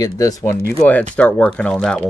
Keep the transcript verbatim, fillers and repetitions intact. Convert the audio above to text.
Get this one. You go ahead and start working on that one.